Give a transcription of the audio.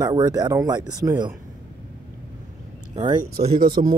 Not worth it. I don't like the smell. All right, so here goes some more.